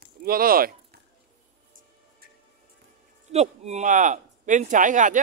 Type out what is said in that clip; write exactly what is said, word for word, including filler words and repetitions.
Đúng rồi. Tiếp tục mà bên trái gạt nhé.